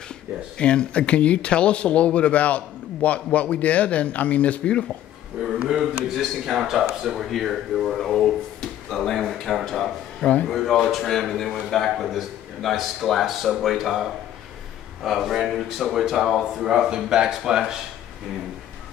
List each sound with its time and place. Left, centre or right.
0.6 s speech: left
6.1 s a man's voice: centre
10.2 s speech: left
10.5 s a man's voice: centre
15.0 s a man's voice: centre